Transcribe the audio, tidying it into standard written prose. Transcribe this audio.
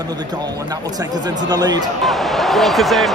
Another goal, and that will take us into the lead. Walker's in.